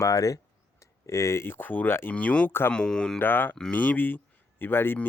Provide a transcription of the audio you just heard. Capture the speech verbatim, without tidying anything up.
Ikura imyuka mu nda mibi iba ari.